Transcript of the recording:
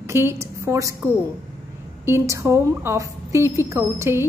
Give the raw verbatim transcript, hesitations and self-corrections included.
Kit for school. In terms of difficulty.